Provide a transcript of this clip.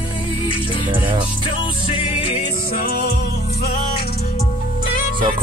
Check that out. Don't say it's over. So.